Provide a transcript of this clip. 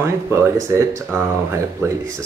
But like I said, I played is